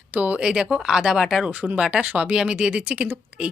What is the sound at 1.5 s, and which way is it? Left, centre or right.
Speech, right.